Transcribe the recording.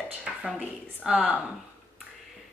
From these.